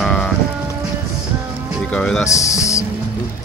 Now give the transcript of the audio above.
There you go, that's.